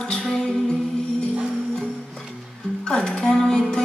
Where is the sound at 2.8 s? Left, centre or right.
Centre.